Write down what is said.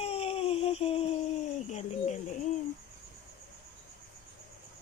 Galing, galing.